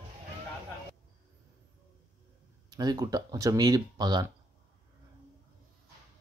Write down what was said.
అది గుట్ట కొంచెం మీది పగాను.